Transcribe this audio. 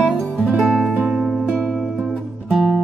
(no speech)